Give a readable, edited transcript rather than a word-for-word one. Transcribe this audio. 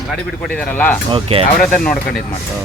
ಗಾಡಿ ಬಿಟ್ಕೊಟ್ಟಿದಾರಲ್ಲ, ಅವ್ರ ಹತ್ರ ನೋಡ್ಕೊಂಡು ಇದು ಮಾಡ್ತಾರೆ.